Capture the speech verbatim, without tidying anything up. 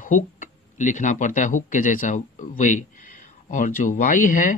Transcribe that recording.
Hook लिखना पड़ता है, हुक के जैसा वे। और जो वाई है।